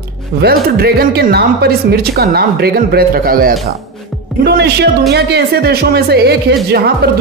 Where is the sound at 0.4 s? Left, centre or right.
Right.